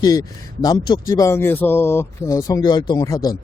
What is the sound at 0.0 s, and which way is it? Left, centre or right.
Speech, centre.